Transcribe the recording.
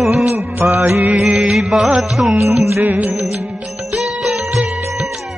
ପାଇବା ତୁଣ୍ଡେ।